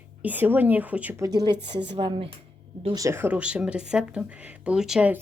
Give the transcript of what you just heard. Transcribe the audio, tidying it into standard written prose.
І сьогодні я хочу поділитися з вами дуже хорошим рецептом. Получаються